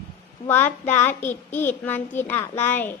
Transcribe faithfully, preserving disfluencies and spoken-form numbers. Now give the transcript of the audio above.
What does it eat? มันกินอะไร